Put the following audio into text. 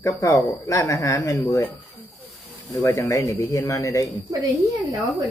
ກັບເຂົ້າຮ້ານອາຫານແມ່ນບໍ່ເອີຍ ຫຼືວ່າຈັ່ງໃດນີ້ ໄປຮຽນມາແນວໃດ? ບໍ່ໄດ້ຮຽນ ແຕ່ວ່າເພິ່